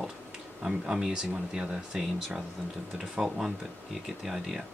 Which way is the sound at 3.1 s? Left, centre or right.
Centre.